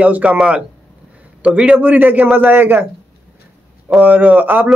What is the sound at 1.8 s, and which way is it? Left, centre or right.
Speech, right.